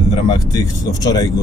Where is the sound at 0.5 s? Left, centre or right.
Centre.